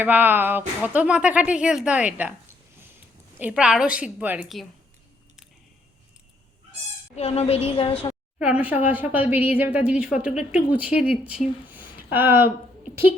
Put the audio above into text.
বা কত মাথা খাটিয়ে খেলতে হয় এটা। এরপর আরও শিখবো আর কি। রণ বেরিয়ে যাবে, রণ সকাল সকাল বেরিয়ে যাবে, তার জিনিসপত্রগুলো একটু গুছিয়ে দিচ্ছি। ঠিক।